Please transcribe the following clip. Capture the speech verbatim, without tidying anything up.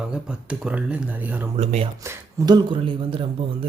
பத்து குறளில் இந்த அதிகாரம் முழுமையாக. முதல் குறளை வந்து ரொம்ப வந்து.